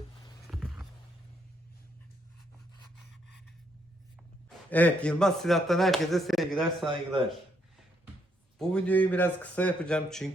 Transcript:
Evet, Yılmaz Silah'tan herkese sevgiler, saygılar. Bu videoyu biraz kısa yapacağım çünkü.